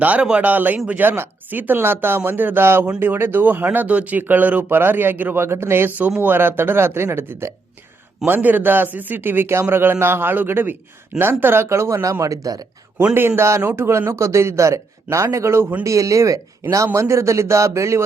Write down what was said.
Dharwad line ಬಜಾರ್ನ ಶೀತಲನಾಥ ಮಂದಿರದ ಹುಂಡಿ ಒಡೆದು ಹಣ ದೋಚಿ ಕಳ್ಳರು ಪರಾರಿಯಾಗಿರುವ ಘಟನೆ ಸೋಮವಾರ ತಡರಾತ್ರಿ ನಡೆದಿದೆ. ಮಂದಿರದ ಸಿಸಿಟಿವಿ ಕ್ಯಾಮೆರಾಗಳನ್ನು ಹಾಳುಗೆಡವಿ ನಂತರ ಕಳವನ್ನ ಮಾಡಿದ್ದಾರೆ. ಹುಂಡಿಯಿಂದ ನೋಟುಗಳನ್ನು ಕದ್ದೊಯ್ದಿದ್ದಾರೆ. ನಾಣ್ಯಗಳು ಹುಂಡಿಯಲ್ಲಿವೆ. ಇನ್ನು ಮಂದಿರದಲ್ಲಿದ್ದ ಬೆಳ್ಳಿ.